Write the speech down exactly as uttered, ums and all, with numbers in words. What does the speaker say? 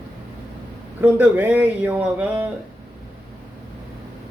그런데 왜 이 영화가